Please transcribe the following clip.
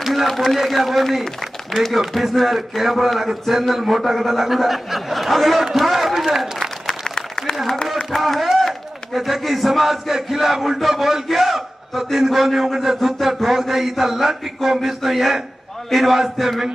खिलाफ बोलिया क्या कोनी? मैं क्यो बिश्नोई कैमरा लागे, चैनल मोटा कटा लागोड़ा। हगळो ठा है बिने, बिने हगळो ठा है कि जकी समाज के खिलाफ उल्टो बोल गयो तो दिन कोनी उगण दे, जूता ठोक दे, इतना लाठी को बिश्नोई है। इन वास्ते मैं।